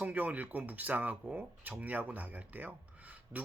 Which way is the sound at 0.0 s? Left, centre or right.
Right.